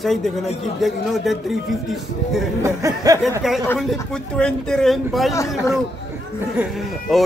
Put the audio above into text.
Say they're gonna give that, you know, that 350. That guy only put 20 rand by me, bro. Oh.